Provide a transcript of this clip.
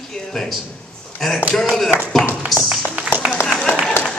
Thanks. And a girl in a box.